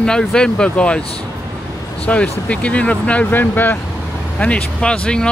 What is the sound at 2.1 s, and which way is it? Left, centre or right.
Speech, centre.